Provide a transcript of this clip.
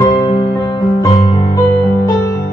(no speech)